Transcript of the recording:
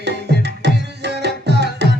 என் இருகரத்தால் நான்.